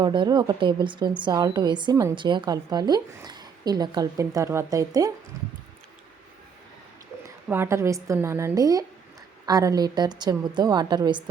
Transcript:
Powder, 1 table spoon salt వేసి మంచిగా కలపాలి. ఇలా కలిపిన తర్వాత అయితే వాటర్ వేస్తున్నానండి. అర లీటర్ చెంబుతో వాటర్ వేస్తున్నాను.